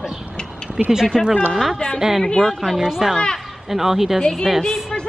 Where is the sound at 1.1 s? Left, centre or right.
Centre.